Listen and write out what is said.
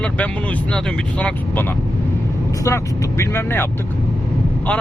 Ben bunu üstüne atıyorum, bir tutanak tut bana. Tutanak tuttuk, bilmem ne yaptık.